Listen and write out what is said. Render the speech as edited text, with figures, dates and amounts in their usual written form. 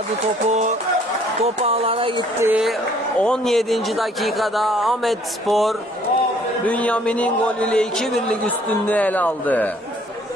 Topu. Top ağlara gitti. 17. dakikada Amedspor Bünyamin'in golüyle 2-1'lik üstünlüğü ele aldı.